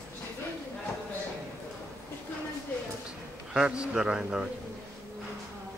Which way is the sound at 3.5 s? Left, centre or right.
Centre.